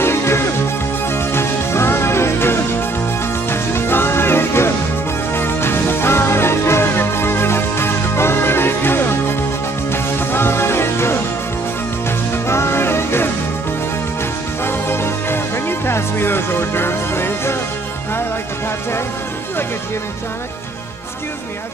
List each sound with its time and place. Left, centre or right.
0.0 s music: left
12.4 s music: left
14.6 s music: left